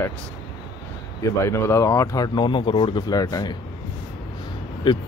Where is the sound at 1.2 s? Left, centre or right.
Centre.